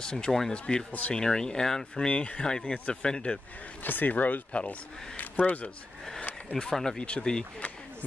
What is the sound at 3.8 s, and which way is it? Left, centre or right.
Speech, left.